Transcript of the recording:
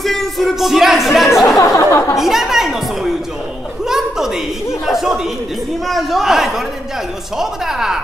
すること。知らん知らん知らん。いらないの、そういう情報。ふわっとでいきましょうでいいんです。いきましょう。はい、それでじゃあ勝負だ。